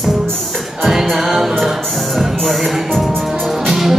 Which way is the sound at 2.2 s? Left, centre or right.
Centre.